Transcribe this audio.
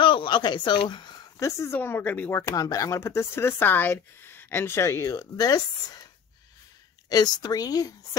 Oh, okay, so this is the one we're going to be working on, but I'm going to put this to the side and show you. This is 3